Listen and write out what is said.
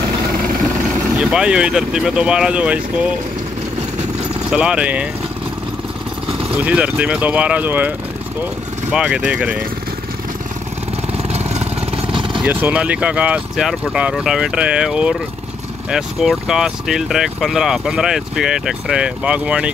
ये बाई हुई धरती में दोबारा जो है इसको चला रहे हैं, उसी धरती में दोबारा जो है इसको बहा के देख रहे हैं। ये सोनालिका का 4 फुटा रोटावेटर है और एस्कॉर्ट का steel track 15 HP का ये ट्रैक्टर है। बागवानी।